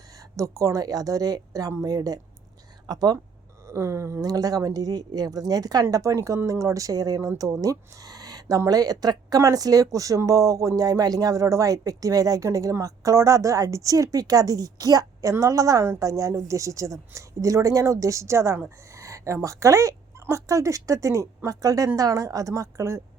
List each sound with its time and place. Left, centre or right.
0.3 s speech: right
2.8 s speech: right
3.7 s speech: right
4.2 s speech: right
5.9 s speech: right
7.3 s a woman's voice: right